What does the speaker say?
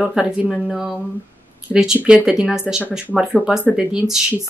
Care vin în recipiente din astea, așa ca și cum ar fi o pastă de dinți și